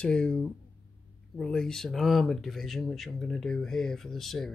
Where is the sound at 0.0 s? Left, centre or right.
Centre.